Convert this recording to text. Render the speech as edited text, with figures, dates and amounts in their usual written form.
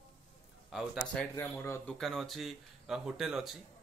ଆଉ ତା ସାଇଡ଼ରେ ଆମର ଦୋକାନ ଅଛି, ହୋଟେଲ ଅଛି।